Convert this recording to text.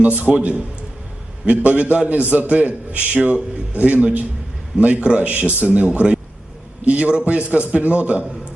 На Сході, відповідальність за те, що гинуть найкращі сини України. І європейська спільнота.